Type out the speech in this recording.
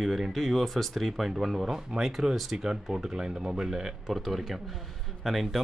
Variant UFS 3.1 வரும். Micro SD card போட்டுக்கலாம் இந்த மொபைலில் பொறுத்த வரைக்கும். And in terms